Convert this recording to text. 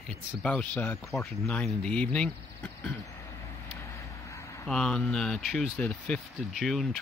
It's about 8:45 in the evening on Tuesday the 5th of June.